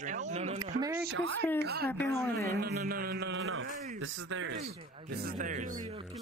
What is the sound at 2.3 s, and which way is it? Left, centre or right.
Speech, right.